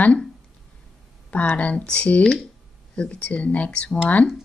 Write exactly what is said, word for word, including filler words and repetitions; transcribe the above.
Bottom two, hook to the next one.